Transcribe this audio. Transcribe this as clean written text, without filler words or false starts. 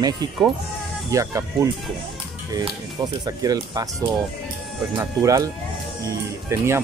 México y Acapulco. Entonces aquí era el paso pues natural y tenía